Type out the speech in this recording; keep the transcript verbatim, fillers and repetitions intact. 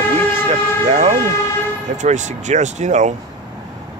Weep steps down after I suggest, you know,